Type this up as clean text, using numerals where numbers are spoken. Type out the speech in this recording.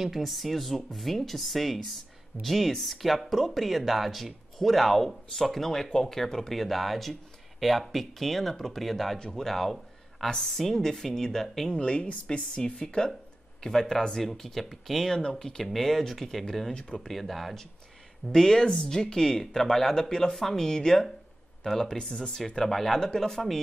Inciso 26, diz que a propriedade rural, só que não é qualquer propriedade, é a pequena propriedade rural, assim definida em lei específica, que vai trazer o que é pequena, o que é médio, o que é grande propriedade, desde que trabalhada pela família, então ela precisa ser trabalhada pela família.